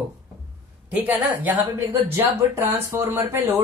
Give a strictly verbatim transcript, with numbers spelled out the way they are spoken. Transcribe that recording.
ठीक है ना। यहां पे भी लिख दो, जब ट्रांसफॉर्मर पे लोड।